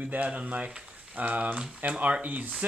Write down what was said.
That on my MRE6.